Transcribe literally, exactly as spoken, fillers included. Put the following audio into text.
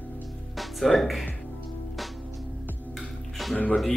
Zack. Schneiden wir die.